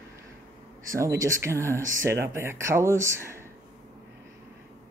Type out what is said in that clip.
So we're just going to set up our colours.